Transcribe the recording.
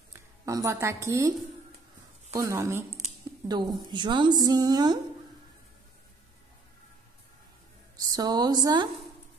Vamos botar aqui o nome do Joãozinho Souza.